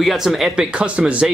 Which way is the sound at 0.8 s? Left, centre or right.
Centre.